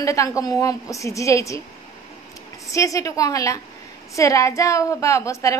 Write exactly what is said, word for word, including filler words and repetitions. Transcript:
ତାଙ୍କ ମୁହଁ ସିଝି ଯାଇଛି। ସିଏ ସେଇଠୁ କ'ଣ ହେଲା, ସେ ରାଜା ହେବା ଅବସ୍ଥାରେ।